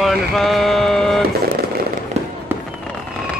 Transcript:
Wonderphones.